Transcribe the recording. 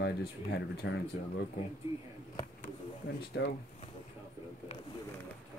I just had to return it to the local gun store.